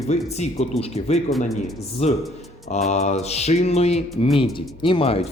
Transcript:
Ці котушки виконані з шинної міді і мають